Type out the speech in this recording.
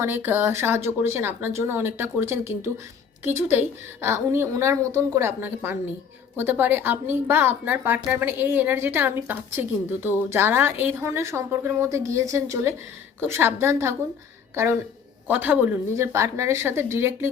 অনেক সাহায্য করেছেন, আপনার জন্য অনেকটা করেছেন, কিন্তু কিছুতেই উনি ওনার মতন করে আপনাকে পাননি। হতে পারে আপনি বা আপনার পার্টনার, মানে এই এনার্জিটা আমি পাচ্ছি কিন্তু। তো যারা এই ধরনের সম্পর্কের মধ্যে গিয়েছেন চলে, খুব সাবধান থাকুন, কারণ কথা বলুন নিজের পার্টনারের সাথে ডিরেক্টলি।